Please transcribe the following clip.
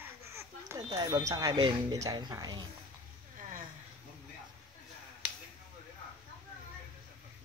Đây, bấm sang hai bên, bên trái bên phải. À.